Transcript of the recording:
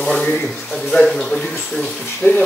Маргарин. Обязательно поделюсь своим впечатлением.